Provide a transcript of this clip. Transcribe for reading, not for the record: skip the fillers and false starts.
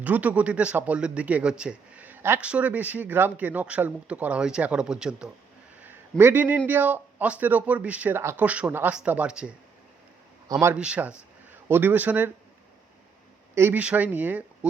দ্রুত গতিতে সাফল্যের দিকে এগোচ্ছে। 100-রও বেশি গ্রামকে নকশাল মুক্ত করা হয়েছে এখনও পর্যন্ত। মেড ইন ইন্ডিয়া অস্ত্রের ওপর বিশ্বের আকর্ষণ, আস্থা বাড়ছে। আমার বিশ্বাস, অধিবেশনের এই বিষয় নিয়ে।